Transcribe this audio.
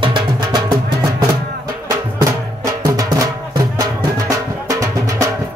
(no speech)